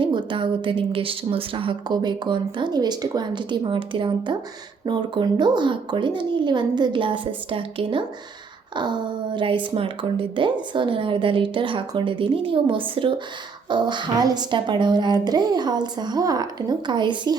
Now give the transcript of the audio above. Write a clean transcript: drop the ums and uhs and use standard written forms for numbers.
ಗೊತ್ತಾಗುತ್ತೆ ನಿಮಗೆ ಎಷ್ಟು ಮೊಸರು ಹಾಕ್ಕೋಬೇಕು ಅಂತ. ನೀವು ಎಷ್ಟು ಕ್ವಾಂಟಿಟಿ ಮಾಡ್ತೀರಾ ಅಂತ ನೋಡಿಕೊಂಡು ಹಾಕ್ಕೊಳ್ಳಿ. ನಾನು ಇಲ್ಲಿ ಒಂದು ಗ್ಲಾಸಷ್ಟು ಅಕ್ಕಿನ ರೈಸ್ ಮಾಡ್ಕೊಂಡಿದ್ದೆ. ಸೊ ನಾನು ಅರ್ಧ ಲೀಟರ್ ಹಾಕ್ಕೊಂಡಿದ್ದೀನಿ. ನೀವು ಮೊಸರು ಹಾಲು ಇಷ್ಟಪಡೋರಾದರೆ ಹಾಲು ಸಹ ಏನು ಕಾಯಿಸಿ.